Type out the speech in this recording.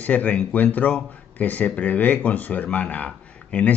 Ese reencuentro que se prevé con su hermana. En